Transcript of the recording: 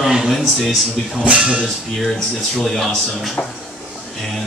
On Wednesdays and we comb each other's beards. It's really awesome. And